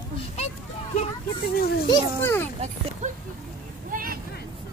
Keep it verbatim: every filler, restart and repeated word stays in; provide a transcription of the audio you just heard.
Get, get the this one.